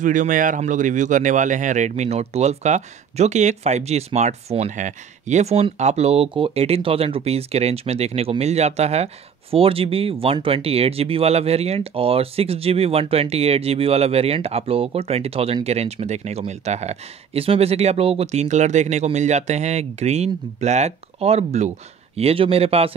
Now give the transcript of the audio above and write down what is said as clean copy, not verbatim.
Video में यार हम लोग रिव्यू करने वाले हैं Redmi Note 12 का, जो कि एक 5G smartphone है। ये फ़ोन आप लोगों को 18,000 रुपीज़ के रेंज में देखने को मिल जाता है। 4GB 128GB वाला वेरिएंट और 6GB 128GB वाला वेरिएंट आप लोगों को 20,000 के रेंज में देखने को मिलता है। इसमें बेसिकली आप लोगों को तीन कलर देखने को मिल जाते हैं, ग्रीन, ब्लैक और ब्लू। ये जो मेरे पास